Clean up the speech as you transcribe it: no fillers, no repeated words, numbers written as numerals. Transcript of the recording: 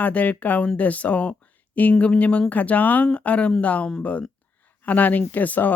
아들 가운데서 임금님은 가장 아름다운 분, 하나님께서